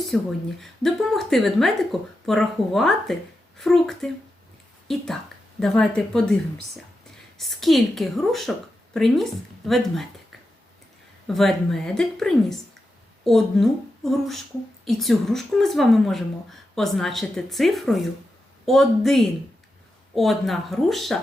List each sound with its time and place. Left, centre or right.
0.1 s a woman's voice: centre
11.3 s a woman's voice: centre